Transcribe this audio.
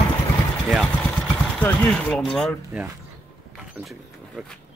Yeah. So it's usable on the road. Yeah.